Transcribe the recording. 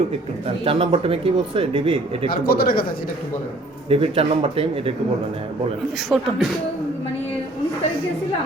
একটু 4 নম্বর টাইমে কি বলছে ডিবি, এটা একটু আর কত টাকা চাইছে এটা একটু বলেন। ডিবির 4 নম্বর টাইম এটা একটু বলবেন। হ্যাঁ বলেন। ফটো। আমি তো মানে 19 তারিখ গেছিলাম।